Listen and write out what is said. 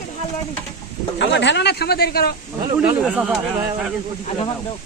থামো, ঢেলো না, থামো, দেরি করো।